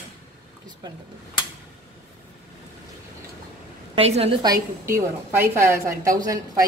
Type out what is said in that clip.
Use பண்ணுறது. Price வந்து 550 வரும். 1500.